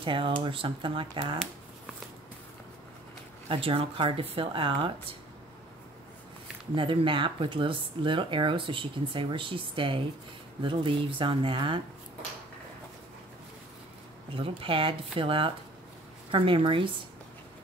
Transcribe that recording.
Or something like that. A journal card to fill out. Another map with little arrows so she can say where she stayed. Little leaves on that. A little pad to fill out her memories.